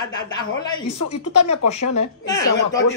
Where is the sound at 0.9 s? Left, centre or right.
Left.